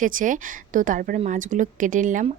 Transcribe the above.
এসেছে। তো তারপরে মাছগুলো কেটে নিলাম।